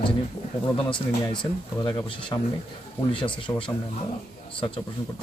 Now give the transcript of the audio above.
যিনি উপপ্রধান আছেন, ইনি আইছেন। তো এলাকাবাসীর সামনে, পুলিশ আছে, সবার সামনে আমরা সার্চ অপারেশন করতে।